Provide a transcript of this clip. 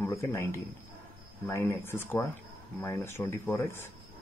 நம்மளுக்கு 19. 9x square minus 24x.